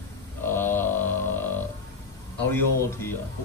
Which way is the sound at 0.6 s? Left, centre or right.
Centre.